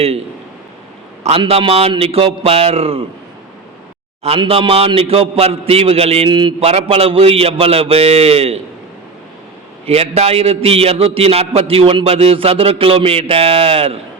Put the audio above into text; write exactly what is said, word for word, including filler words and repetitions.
அந்தமான் நிக்கோபர். அந்தமான் நிக்கோபர் தீவுகளின் பரப்பளவு எவ்வளவு? எட்டாயிரத்தி இருநூத்தி நாற்பத்தி ஒன்பது சதுர கிலோமீட்டர்.